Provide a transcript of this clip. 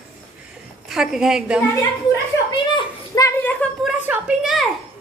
थक गए एकदम। पूरा शॉपिंग है नानी, देखो पूरा शॉपिंग है।